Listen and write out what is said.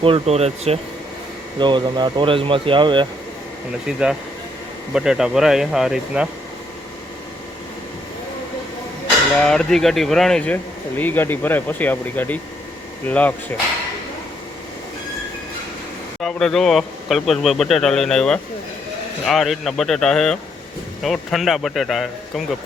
ફૂલ ટોરેજ છે. જુઓ તમે, આ ટોરેજમાંથી આવે અને સીધા બટેટા ભરાય આ રીતના. એટલે આ અડધી ગાડી ભરાણી છે, એટલે એ ગાડી ભરાય પછી આપણી ગાડી લાગશે. આપણે જુઓ, કલ્પેશભાઈ બટેટા લઈને આવ્યા. આ રીતના બટેટા છે, ઠંડા બટેટા છે, કેમ કે.